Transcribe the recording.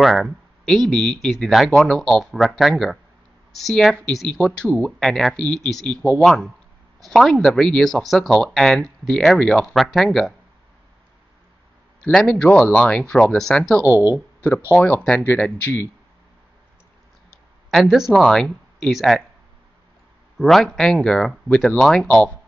Diagram, AB is the diagonal of rectangle. CF is equal to 2 and FE is equal 1. Find the radius of circle and the area of rectangle. Let me draw a line from the center O to the point of tangent at G. And this line is at right angle with the line of